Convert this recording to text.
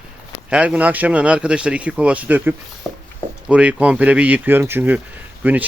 Her gün akşamdan arkadaşlar iki kova su döküp burayı komple bir yıkıyorum. Çünkü gün